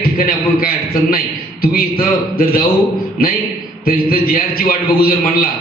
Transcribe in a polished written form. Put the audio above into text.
ठिकाणी आपण काय अडचण नाही. तुम्ही इथं जर जाऊ नाही तर इथं GRची वाट बघू जर म्हणला.